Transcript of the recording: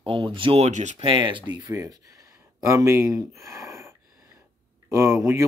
on Georgia's pass defense. I mean, when you're